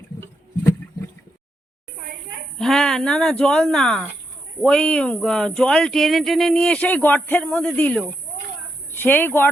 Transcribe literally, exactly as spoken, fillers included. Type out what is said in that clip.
হ্যাঁ, না না, জল না, ওই জল টেনে টেনে নিয়ে সেই গর্তের মধ্যে দিল, সেই গর্ত।